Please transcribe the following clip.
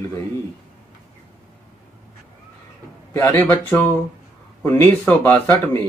गई। प्यारे बच्चों, 1962 में।